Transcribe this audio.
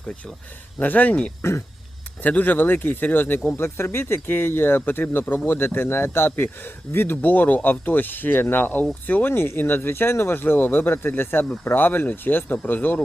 Вискочило. На жаль, ні. Це дуже великий і серйозний комплекс робіт, який потрібно проводити на етапі відбору авто ще на аукціоні, і надзвичайно важливо вибрати для себе правильну, чесну, прозору.